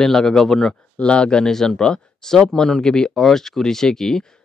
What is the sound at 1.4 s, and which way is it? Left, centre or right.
Speech, centre.